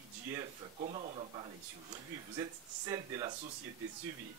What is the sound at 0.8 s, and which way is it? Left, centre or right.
Speech, centre.